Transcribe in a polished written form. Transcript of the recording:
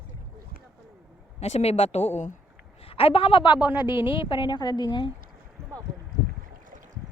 Nasa may bato, oh. Ay, baka mababaw na din eh. Panay na ka na din eh. Mababaw.